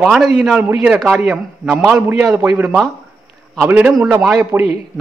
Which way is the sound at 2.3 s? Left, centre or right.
Right.